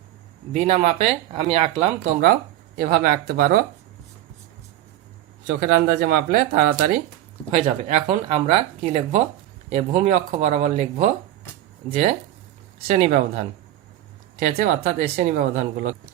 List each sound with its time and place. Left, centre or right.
0.5 s speech: right
5.5 s speech: right
7.5 s speech: right
14.4 s speech: right